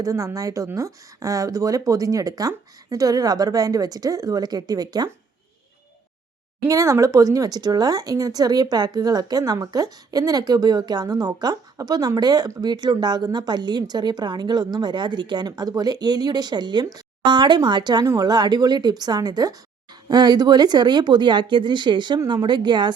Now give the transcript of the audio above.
ഇത് നന്നായിട്ടൊന്ന് ഇതുപോലെ പൊതിഞ്ഞെടുക്കാം. എന്നിട്ട് ഒരു റബ്ബർ ബാൻഡ് വെച്ചിട്ട് ഇതുപോലെ കെട്ടി വെക്കാം. ഇങ്ങനെ നമ്മൾ പൊതിഞ്ഞ് വെച്ചിട്ടുള്ള ഇങ്ങനെ ചെറിയ പാക്കുകളൊക്കെ നമുക്ക് എന്തിനൊക്കെ ഉപയോഗിക്കാമെന്ന് നോക്കാം. അപ്പോൾ നമ്മുടെ വീട്ടിലുണ്ടാകുന്ന പല്ലിയും ചെറിയ പ്രാണികളൊന്നും വരാതിരിക്കാനും അതുപോലെ എലിയുടെ ശല്യം പാടെ മാറ്റാനുമുള്ള അടിപൊളി ടിപ്സാണിത്. ഇതുപോലെ ചെറിയ പൊതിയാക്കിയതിന് ശേഷം നമ്മുടെ ഗ്യാസ്